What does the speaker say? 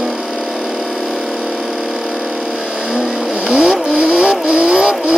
(no speech)